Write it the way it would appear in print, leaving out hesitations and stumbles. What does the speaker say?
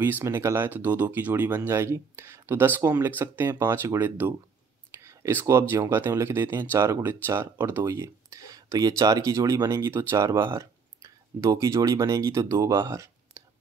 इसमें निकल आए तो 2 2 की जोड़ी बन जाएगी। तो 10 को हम लिख सकते हैं 5 गुणित 2, इसको आप ज्यों का त्यों लिख देते हैं 4 गुणित 4 और 2 ये, तो ये 4 की जोड़ी बनेगी तो 4 बाहर, 2 की जोड़ी बनेगी तो 2 बाहर।